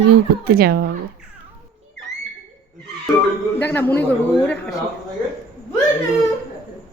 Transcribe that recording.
করতে যাওয়া হবে। দেখ না, মনে করবো ওরে হাসি।